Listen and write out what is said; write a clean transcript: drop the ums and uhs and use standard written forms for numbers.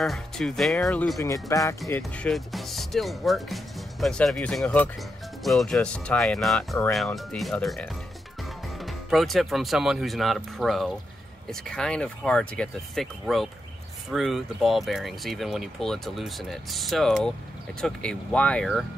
To there, looping it back, it should still work, but instead of using a hook, we'll just tie a knot around the other end. Pro tip from someone who's not a pro, it's kind of hard to get the thick rope through the ball bearings, even when you pull it to loosen it. So I took a wire.